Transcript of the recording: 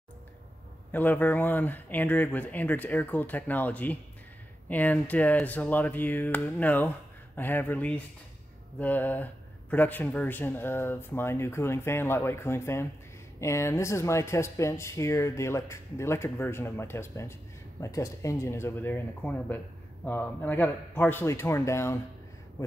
Hello everyone, Andrig with Andrig's Air Cooled Technology. And as a lot of you know, I have released the production version of my new cooling fan, lightweight cooling fan. And this is my test bench here, the electric version of my test bench. My test engine is over there in the corner, but and I got it partially torn down with